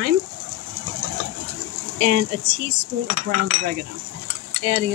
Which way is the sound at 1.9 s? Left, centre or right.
Centre.